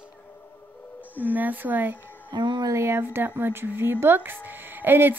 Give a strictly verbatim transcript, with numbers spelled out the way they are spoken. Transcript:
And that's why I don't really have that much V-Bucks. And it's